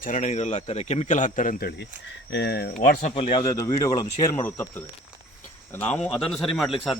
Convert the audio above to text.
ಚರಂಡಿ ನೀರಲ್ಲಿ ಹಾಕ್ತಾರೆ, ಕೆಮಿಕಲ್ ಹಾಕ್ತಾರೆ ಅಂತೇಳಿ ವಾಟ್ಸಪ್ಪಲ್ಲಿ ಯಾವುದಾದ್ರು ವೀಡಿಯೋಗಳನ್ನು ಶೇರ್ ಮಾಡೋದು ತಪ್ತದೆ. ನಾವು ಅದನ್ನು ಸರಿ ಮಾಡಲಿಕ್ಕೆ ಸಾಧ್ಯ.